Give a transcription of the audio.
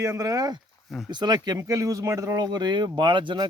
ಅಂದ್ರೆ ಈ ಸಲ ಕೆಮಿಕಲ್ ಯೂಸ್ ಮಾಡಿದ್ರೊಳಗೆ ರೀ ಭಾಳ ಜನ.